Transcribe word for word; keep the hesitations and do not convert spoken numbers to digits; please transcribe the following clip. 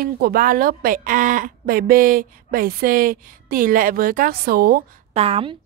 Của ba lớp bảy A, bảy B, bảy C tỷ lệ với các số tám.